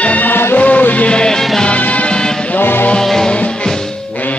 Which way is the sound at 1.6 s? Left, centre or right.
Left.